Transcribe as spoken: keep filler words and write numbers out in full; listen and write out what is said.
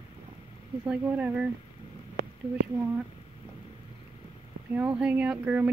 He's like, whatever. Do what you want. They all hang out grooming.